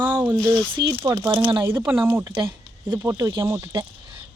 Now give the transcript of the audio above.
வந்து சீட் பாட் பாருங்கள், நான் இது பண்ணாமல் விட்டுட்டேன், இது போட்டு வைக்காமல் விட்டுட்டேன்.